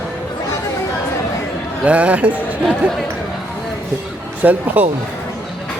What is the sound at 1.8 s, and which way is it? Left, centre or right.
Speech, right.